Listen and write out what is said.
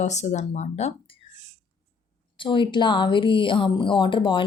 వస్తుంది అనమాట. సో ఇట్లా ఆవిరి వాటర్ బాయిల్.